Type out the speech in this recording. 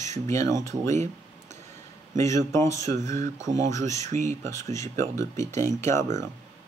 Je suis bien entouré, mais je pense, vu comment je suis, parce que j'ai peur de péter un câble.